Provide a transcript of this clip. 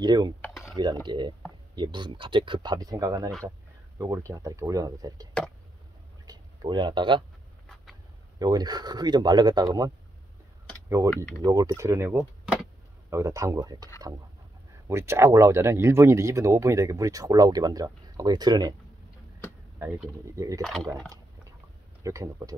일회용 이라는 게 이게 무슨 갑자기 그 밥이 생각 안 나니까 요거 이렇게 갖다 이렇게 올려놔도 돼. 이렇게 올려놨다가 요거 이제 흙이 좀 말라갔다 그러면 요걸 이렇게 드러내고 여기다 담궈. 이렇게 담궈. 물이 쫙 올라오잖아요. 1분이든 2분, 5분이든 이렇게 물이 쫙 올라오게 만들어 하고 이렇게 드러내. 이렇게 담궈. 이렇게 해놓고.